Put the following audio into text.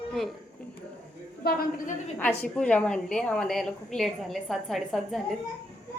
अशी पूजा मांडली. आम्हाला यायला खूप लेट झाले, 7, 7:30 झाले.